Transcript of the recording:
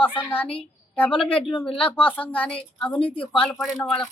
కోసం కానీ, double bedroom ఇళ్ల కోసం కానీ అవినీతి పాల్పడిన వాళ్ళ.